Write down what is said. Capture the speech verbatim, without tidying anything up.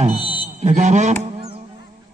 ଏଗାର।